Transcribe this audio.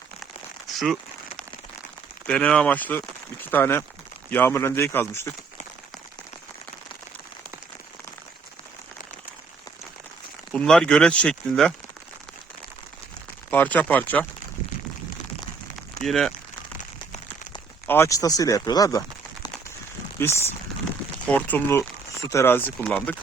Şu deneme amaçlı iki tane yağmur hendeği kazmıştık. Bunlar gölet şeklinde parça parça yine ağaç tasıyla yapıyorlar da biz hortumlu su terazisi kullandık.